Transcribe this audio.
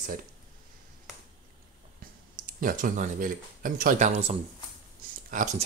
Said. Yeah, 29 available. Let me try download some apps and.